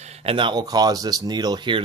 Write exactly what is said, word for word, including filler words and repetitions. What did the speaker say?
and that will cause this needle here